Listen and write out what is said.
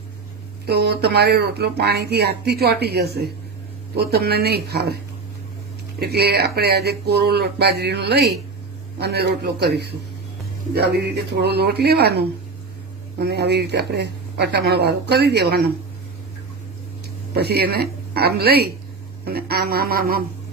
તો તમારે રોટલો પાણીથી હાથથી ચોંટી જશે, તો તમને નહીં ફાવે. એટલે આપણે આજે કોરો લોટ બાજરીનો લઈ અને રોટલો કરીશું. આવી રીતે થોડો લોટ લેવાનો અને આવી રીતે આપણે અટામણ વાળો કરી દેવાનો. પછી એને આમ લઈ અને આમ આમ આમ આમ.